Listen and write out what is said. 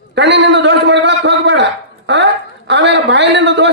ಕಣ್ಣಿನಿಂದ ದೋಷ ಮಾಡ್ಕೊಳಕ್ ಹೋಗ್ಬೇಡ. ಆಮೇಲೆ ಬಾಯಿನಿಂದ ದೋಷ.